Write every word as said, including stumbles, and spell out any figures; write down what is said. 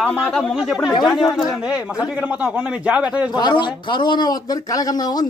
ఆ మాట ముందు చెప్పండి. మీరు జాయిన్ అవ్వండి, మా సర్టిఫికేట్ మొత్తం అక్కడ మీ జాబ్ ఎట్లా చేసుకోవాలి? కరోనా వద్దని కలగన్నాము.